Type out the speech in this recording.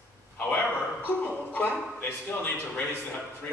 However, Comunque, they still need to raise that